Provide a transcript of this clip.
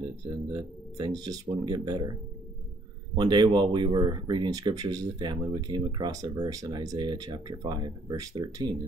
And that things just wouldn't get better. One day while we were reading scriptures as a family, we came across a verse in Isaiah chapter 5, verse 13.